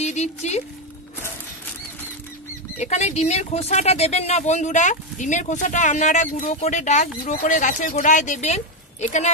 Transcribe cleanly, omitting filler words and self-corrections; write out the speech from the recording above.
দিয়ে দিচ্ছি। এখানে ডিমের খোসাটা দেবেন না বন্ধুরা, ডিমের খোসাটা আপনারা গুঁড়ো করে ডাস্ট গুঁড়ো করে গাছের গোড়ায় দেবেন। এখানে।